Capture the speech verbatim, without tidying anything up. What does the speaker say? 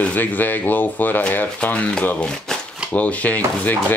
Zigzag low foot, I have tons of them. Low shank zigzag.